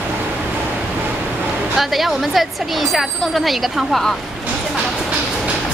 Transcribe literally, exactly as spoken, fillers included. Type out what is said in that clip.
呃，等一下我们再测定一下自动状态一个碳化啊。我们先把它。